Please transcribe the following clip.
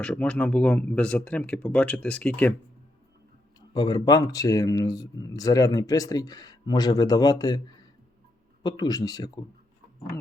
Щоб можна було без затримки побачити, скільки павербанк чи зарядний пристрій може видавати потужність яку. Ну,